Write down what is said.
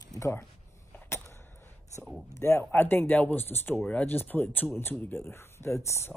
The car. So that, I think that was the story. I just put two and two together. That's